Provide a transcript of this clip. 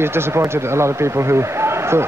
He's disappointed a lot of people who thought